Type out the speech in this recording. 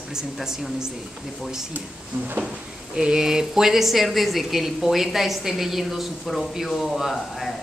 Presentaciones de poesía. Puede ser desde que el poeta esté leyendo su propio